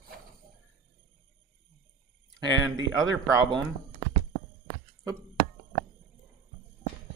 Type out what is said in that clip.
And the other problem,